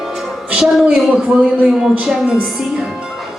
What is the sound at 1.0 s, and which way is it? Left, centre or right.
A woman's voice, centre.